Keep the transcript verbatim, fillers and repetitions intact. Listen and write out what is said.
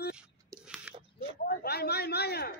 Main, main, main.